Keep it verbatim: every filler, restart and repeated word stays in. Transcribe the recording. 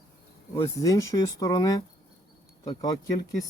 Ось з іншої сторони така кількість.